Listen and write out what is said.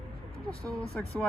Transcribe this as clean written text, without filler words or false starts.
Po prostu seksualnie.